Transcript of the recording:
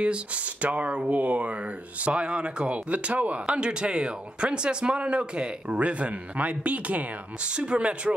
Star Wars, Bionicle, The Toa, Undertale, Princess Mononoke, Riven, my B-Cam, Super Metroid.